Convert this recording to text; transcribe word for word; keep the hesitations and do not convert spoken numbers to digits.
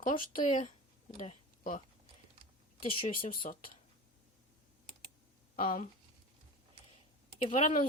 Коштує. Де? О. тисяча вісімсот. А. І пора нам.